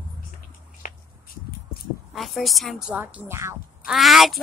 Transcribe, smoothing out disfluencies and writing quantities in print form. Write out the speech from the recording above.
My first time vlogging out.